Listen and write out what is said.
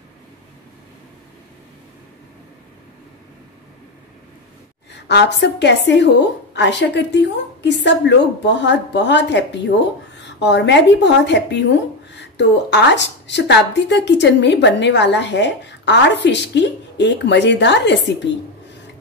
आप सब कैसे हो? आशा करती हूँ कि सब लोग बहुत बहुत हैप्पी हो और मैं भी बहुत हैप्पी हूँ। तो आज शताब्दी the kitchen में बनने वाला है आड़ फिश की एक मजेदार रेसिपी।